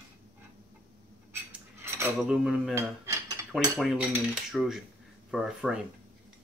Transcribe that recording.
Of aluminum, 2020 aluminum extrusion for our frame.